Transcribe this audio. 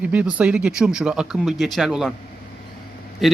Bir sayıyla geçiyormuş orada akımlı geçerli olan.